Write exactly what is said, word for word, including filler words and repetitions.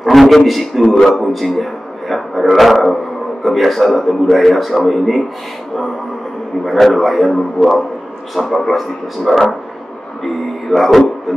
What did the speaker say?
Mungkin di situ kuncinya ya, adalah eh, kebiasaan atau budaya selama ini eh, di mana nelayan membuang sampah plastiknya sembarang di laut.